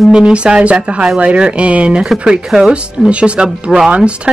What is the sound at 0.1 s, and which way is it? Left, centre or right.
Speech, right.